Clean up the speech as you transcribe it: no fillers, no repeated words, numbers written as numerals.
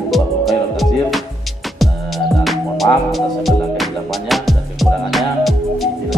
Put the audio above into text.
Khairan katsir. Dan mohon maaf atas segala kehilafannya dan kekurangannya.